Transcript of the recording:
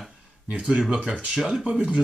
w niektórych blokach 3, ale powiedzmy, że